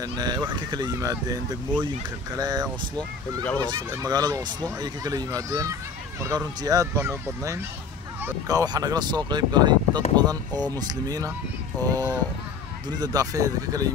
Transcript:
Waxay ka kala yimaadeen degmooyinka kale ee Oslo, magaalada Oslo ayay ka kala yimaadeen. Markaa runtii aad baan u badnayn. Markaa waxaa nagala soo qayb galay dad badan oo muslimiina oo dunida daafaheeda ka kala.